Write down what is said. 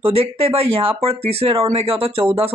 तो देखते हैं भाई यहाँ पर तीसरे राउंड में क्या होता है। 1400।